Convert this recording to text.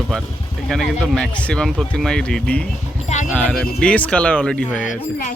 এখানে কিন্তু maximum প্রতিমাই ready, আর base colour already হয়ে গেছে।